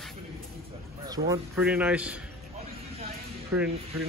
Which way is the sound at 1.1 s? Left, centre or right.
Centre.